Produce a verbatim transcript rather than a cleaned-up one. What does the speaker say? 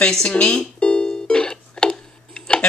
Facing me.